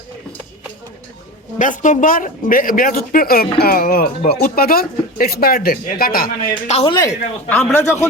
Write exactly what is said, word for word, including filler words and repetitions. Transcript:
Batch number, মেয়াদ উৎ- আহ, আহ, উৎপাদন, এক্সপায়ার ডেট কাটা। তাহলে আমরা যখন